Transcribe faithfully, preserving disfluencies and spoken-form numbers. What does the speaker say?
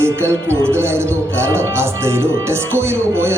േക്കാൾ കൂടുതലായിരുന്നു. കാരണം അസ്ദയിലോ ടെസ്കോയിലോ പോയാൽ.